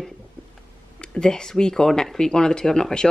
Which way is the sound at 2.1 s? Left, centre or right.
Centre.